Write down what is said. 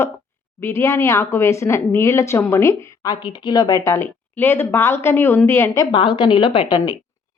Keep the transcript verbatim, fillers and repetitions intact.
బిర్యానీ ఆకు వేసిన నీళ్ల చెంబుని ఆ కిటికీలో పెట్టాలి. లేదు బాల్కనీ ఉంది అంటే బాల్కనీలో పెట్టండి.